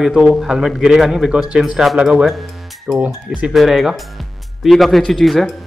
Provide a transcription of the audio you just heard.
ये तो हेलमेट गिरेगा नहीं because chain strap लगा हुआ है, तो इसी पे रहेगा। तो ये काफ़ी अच्छी चीज़ है।